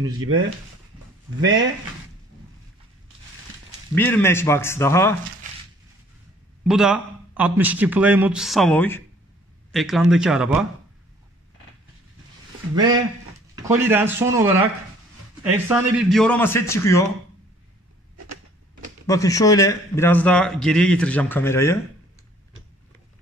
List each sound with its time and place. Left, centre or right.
0.2 s speech: right
3.9 s speech: centre
6.7 s a man's voice: centre
12.7 s speech: centre
15.5 s a man's voice: centre
19.0 s a man's voice: centre